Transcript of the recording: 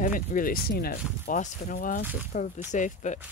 I haven't really seen a wasp in a while, so it's probably safe, but